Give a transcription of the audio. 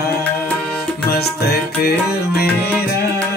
मस्तक मेरा।